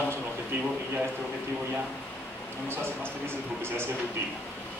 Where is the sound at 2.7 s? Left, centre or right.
Right.